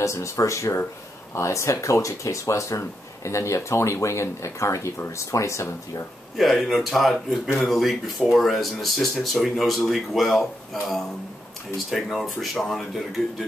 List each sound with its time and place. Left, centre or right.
0.0 s speech: left
6.3 s speech: centre